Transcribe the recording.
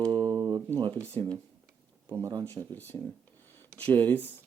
Ну, апельсини. Помаранчі, апельсини. Cherries.